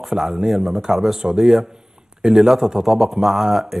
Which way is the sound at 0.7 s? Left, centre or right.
Centre.